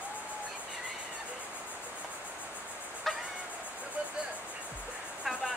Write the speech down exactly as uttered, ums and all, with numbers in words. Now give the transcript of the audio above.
We did it! How about that? How about